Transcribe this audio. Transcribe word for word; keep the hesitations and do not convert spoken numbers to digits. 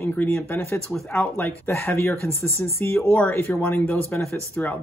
ingredient benefits without like the heavier consistency, or if you're wanting those benefits throughout.